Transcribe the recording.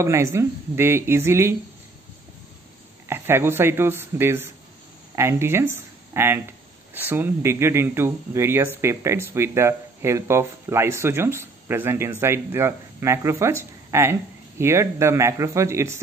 Recognizing, they easily phagocytose these antigens and soon degrade into various peptides with the help of lysosomes present inside the macrophage. And here the macrophage